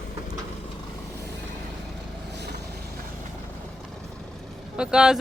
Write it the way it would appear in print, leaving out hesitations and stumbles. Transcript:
Показуй.